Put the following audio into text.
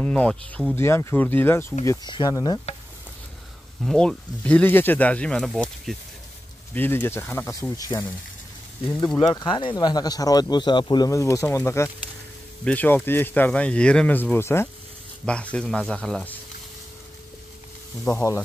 Och suvni ham ko'rdinglar, suvga tushganini. Mol beligacha даже mana botib ketdi. Beligacha qanaqa suv ichganini. Endi bular qani endi mana shunaqa sharoit bo'lsa, pulimiz bo'lsa, bunaqa 5-6 gektardan yerimiz bo'lsa, baxsiz maza qilasiz. Xudo xohlasa.